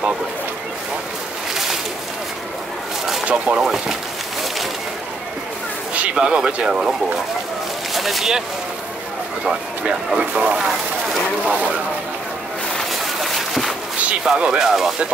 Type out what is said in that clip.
包过，全部拢会食。400个有欲食无？拢无啊。安尼。啊，咩啊？我讲啦，包过啦。400个有欲爱无？这。